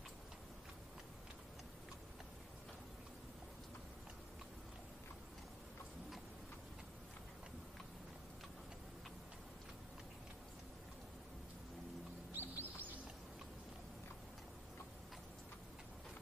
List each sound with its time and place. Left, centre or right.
12.3 s chirp: right